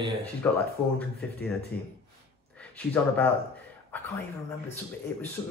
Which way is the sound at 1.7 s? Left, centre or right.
Centre.